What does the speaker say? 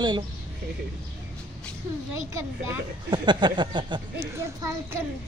ले लो। नहीं करना। इसके फल।